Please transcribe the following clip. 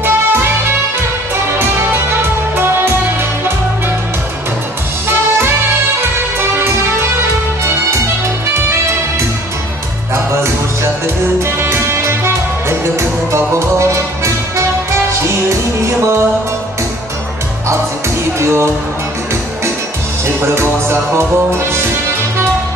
Te-am văzut și atât, decât câteva vor, și în inimă am simțit eu ce frumos a fost.